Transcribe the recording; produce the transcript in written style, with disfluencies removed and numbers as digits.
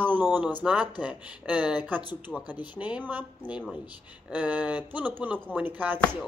Ono, znate, kad su tu, a kad ih nema, nema ih. Puno, puno komunikacije.